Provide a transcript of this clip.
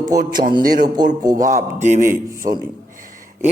ওপর, চন্দ্রের ওপর প্রভাব দেবে শনি।